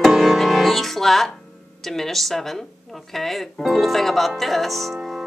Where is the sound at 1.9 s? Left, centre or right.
Centre.